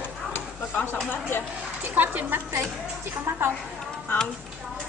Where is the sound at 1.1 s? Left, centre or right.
Left.